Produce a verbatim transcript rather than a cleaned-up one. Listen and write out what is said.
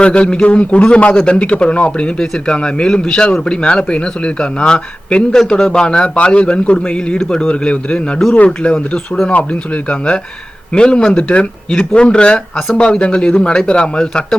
அவர்கள் மிகவும் கொடூரமாக தண்டிக்கப்படணும் அப்படின்னு பேசியிருக்காங்க. மேலும் விஷால் ஒருபடி மேலே போய் என்ன சொல்லியிருக்காருன்னா, பெண்கள் தொடர்பான பாலியல் வன்கொடுமையில் ஈடுபடுபவர்களை வந்துட்டு நடு ரோட்டில் வந்துட்டு சுடணும் அப்படின்னு சொல்லியிருக்காங்க. மேலும் வந்துட்டு இது போன்ற அசம்பாவிதங்கள் எதுவும் நடைபெறாமல் சட்டம்.